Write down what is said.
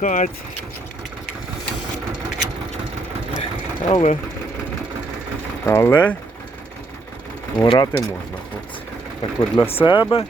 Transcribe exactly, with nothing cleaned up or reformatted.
Але. Але орати можна, хлопці. Так от для себе.